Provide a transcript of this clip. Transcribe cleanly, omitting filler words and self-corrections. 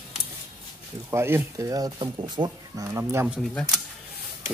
Thì khóa yên cái tâm cổ phốt là 55 cm.